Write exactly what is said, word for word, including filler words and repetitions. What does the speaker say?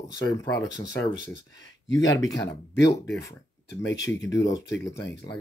certain products and services, you gotta be kinda built different to make sure you can do those particular things. Like